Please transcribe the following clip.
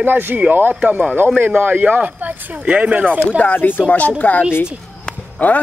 Na agiota, mano. Ó o menor aí, ó. E aí, menor, cuidado, hein? Tô machucado, hein? Hã?